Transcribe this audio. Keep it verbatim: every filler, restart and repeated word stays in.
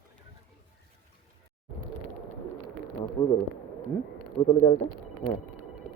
হ্যাঁ, পুরো তোলো। হুম, পুরো তোলো জালটা। হ্যাঁ।